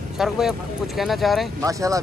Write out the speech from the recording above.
शाहरुख भाई आप कुछ कहना चाह रहे हैं? माशाल्लाह।